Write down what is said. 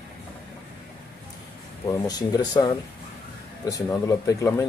Podemos ingresar presionando la tecla menú.